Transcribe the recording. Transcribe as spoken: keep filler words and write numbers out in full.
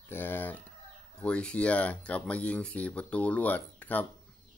แต่ โครเอเชียกลับมายิงสี่ประตูรวดครับ